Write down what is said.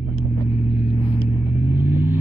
(no speech)